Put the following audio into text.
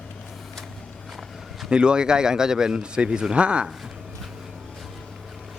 นี่รั้วใกล้ๆกันก็จะเป็น CP05